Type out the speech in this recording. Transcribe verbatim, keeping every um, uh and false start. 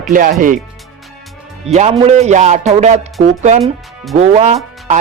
म्हटले आहे. यामुळे या आठवड्यात कोकण, गोवा.